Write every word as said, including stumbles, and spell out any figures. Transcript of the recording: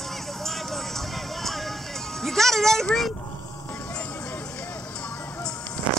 You got it, Avery.